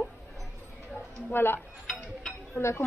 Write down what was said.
Voilà. On a